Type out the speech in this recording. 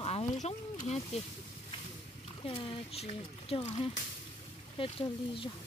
Av zoo thiab ces thiaj tsis cog, thiaj cog li zog.